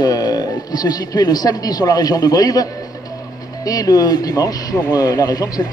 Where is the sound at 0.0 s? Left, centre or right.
Left.